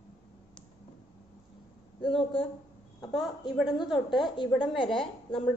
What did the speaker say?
ഇത് നോക്ക്. അപ്പോൾ ഇവിടെ നിന്ന് തൊട്ട് ഇവിടം വരെ നമ്മൾ.